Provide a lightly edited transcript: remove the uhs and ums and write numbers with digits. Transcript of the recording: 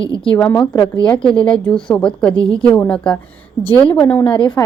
किंवा मग प्रक्रिया केलेल्या ज्यूससोबत कधीही घेऊ नका. जेल बनवणारे.